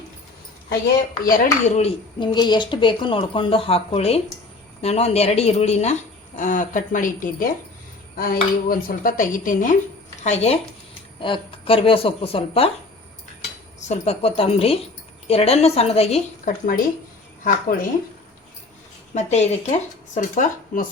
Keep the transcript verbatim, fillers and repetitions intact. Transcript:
ಹಾಗೆ ಎರಡು ಈರುಳ್ಳಿ, ನಿಮಗೆ ಎಷ್ಟು ಬೇಕು ನೋಡಿಕೊಂಡು ಹಾಕ್ಕೊಳ್ಳಿ. ನಾನು ಒಂದು ಎರಡು ಈರುಳ್ಳಿನ ಕಟ್ ಮಾಡಿ ಇಟ್ಟಿದ್ದೆ, ಒಂದು ಸ್ವಲ್ಪ ತೆಗಿತೀನಿ. ಹಾಗೆ ಕರಿಬೇವು ಸೊಪ್ಪು ಸ್ವಲ್ಪ, ಸ್ವಲ್ಪ ಕೊತ್ತಂಬರಿ, ಎರಡನ್ನೂ ಸಣ್ಣದಾಗಿ ಕಟ್ ಮಾಡಿ ಹಾಕ್ಕೊಳ್ಳಿ. ಮತ್ತು ಇದಕ್ಕೆ ಸ್ವಲ್ಪ ಮೊಸರು.